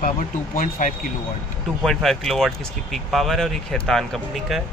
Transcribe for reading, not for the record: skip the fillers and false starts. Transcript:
Power 2.5 kilowatt. 2.5 kilowatt की इसकी peak power है और ये खैतान कंपनी का है।